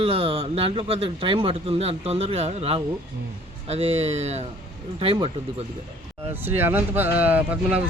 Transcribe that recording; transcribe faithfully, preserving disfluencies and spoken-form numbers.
దాంట్లో కొంత టైం పడుతుంది, అంత తొందరగా రావు, అది టైం పట్టుద్ది కొద్దిగా. శ్రీ అనంత ప- పద్మనాభ.